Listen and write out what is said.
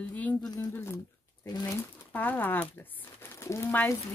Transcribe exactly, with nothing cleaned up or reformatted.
Lindo, lindo, lindo. Tem nem palavras. O mais lindo.